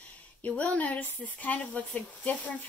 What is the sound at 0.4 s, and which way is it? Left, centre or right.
Speech, left.